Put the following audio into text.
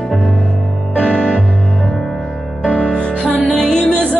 Her name is.